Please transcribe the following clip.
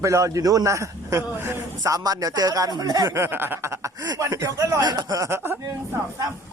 ไปรออยู่นู่นนะ 3 วันเดี๋ยวเจอกัน วันเดียวก็ลอยแล้วหนึ่งสองสาม